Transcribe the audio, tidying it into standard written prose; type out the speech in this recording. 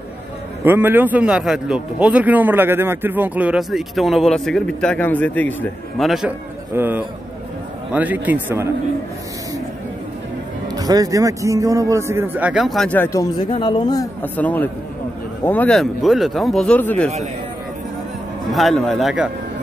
10 million so'm narx aytilyapti. Hozirgi nomerlarga demak telefon qilaverasizlar. Ikkita ona bola sigir, bitta akamizga tegishli. Mana shu ikkinchisi mana. Xo'sh, demak keyingi ona bola sigirimiz. Akam qancha aytamiz ekan aloni? Assalomu alaykum. Olmaganmi? Bo'ldi, tamom, bozoringizni bersin. Mayli, mayli aka.